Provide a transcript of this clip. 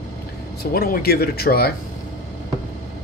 So why don't we give it a try?